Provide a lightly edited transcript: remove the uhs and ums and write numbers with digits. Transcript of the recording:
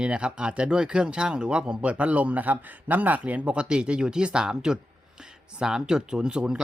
นี่นะครับอาจจะด้วยเครื่องชั่งหรือว่าผมเปิดพัดลมนะครับน้ำหนักเหรียญปกติจะอยู่ที่ 3.00